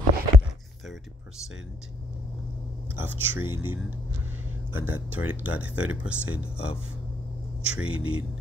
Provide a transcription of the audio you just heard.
Like 30% of training, and that 30% of training.